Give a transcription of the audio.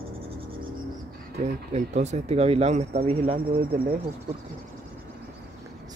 Entonces este gavilán me está vigilando desde lejos porque